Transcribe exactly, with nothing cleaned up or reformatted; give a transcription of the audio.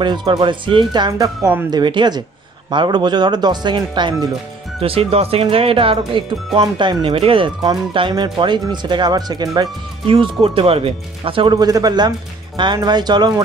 Use করার পরে সেই টাইমটা কম দেবে, ঠিক আছে? ভালো করে বোঝো, ধরো দশ সেকেন্ড টাইম দিল, তো সেই দশ সেকেন্ড জায়গায় এটা আরও একটু কম টাইম নেবে, ঠিক আছে? কম টাইমের পরেই তুমি সেটাকে আবার সেকেন্ডবার ইউজ করতে পারবে। আশা করি বোঝাতে পারলাম। অ্যান্ড ভাই চলো।